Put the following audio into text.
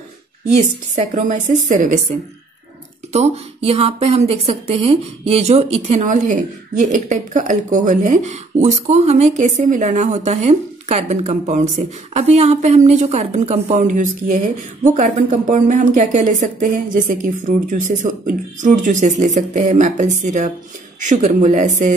Yeast Saccharomyces cerevisiae. तो यहाँ पे हम देख सकते हैं ये जो इथेनॉल है ये एक टाइप का अल्कोहल है, उसको हमें कैसे मिलाना होता है कार्बन कंपाउंड से। अभी यहाँ पे हमने जो carbon compound use किए हैं वो कार्बन कंपाउंड में हम क्या क्या ले सकते हैं, जैसे कि फ्रूट जूसेस ले सकते हैं, maple syrup, sugar molasses.